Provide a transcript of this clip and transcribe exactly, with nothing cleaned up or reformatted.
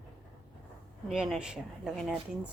Yan na siya. Ilagay natin.